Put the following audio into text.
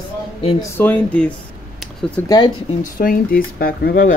In sewing this, so to guide in sewing this back, remember we